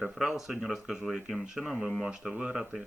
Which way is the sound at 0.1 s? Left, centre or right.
Centre.